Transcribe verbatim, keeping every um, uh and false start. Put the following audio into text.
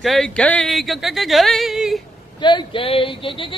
Gay, gay, gay, gay, gay, gay, gay, gay, gay, gay.